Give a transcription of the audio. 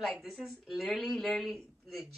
Like, this is literally, literally legit.